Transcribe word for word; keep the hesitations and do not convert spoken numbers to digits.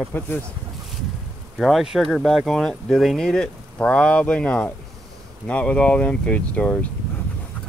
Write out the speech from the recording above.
I put this dry sugar back on it. Do they need it? Probably not. Not with all them food stores.